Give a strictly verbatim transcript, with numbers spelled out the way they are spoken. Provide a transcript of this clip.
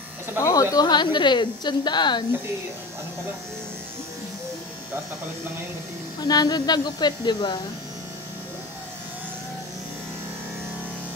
Eh, sa bagay, Oo, two hundred. Sandaan. Kasi ano pala, taas na pala sila ngayon kasi. one hundred na gupit, di ba?